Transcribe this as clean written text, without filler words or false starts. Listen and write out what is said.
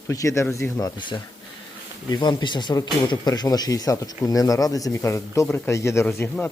Тут є де розігнатися. Іван після 40-очок перейшов на 60-очку, не нарадиться, мені каже, добре, каже, є де розігнатися.